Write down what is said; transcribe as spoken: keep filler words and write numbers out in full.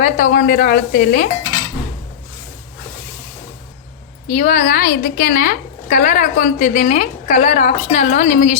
ತೊಗೊಂಡಿರೋ ಅಳತೆಯಲ್ಲಿ. ಇವಾಗ ಇದಕ್ಕೇನೆ colour ಹಾಕೊತಿದ್ದೀನಿ. Colour optional, ನಿಮಗೆ.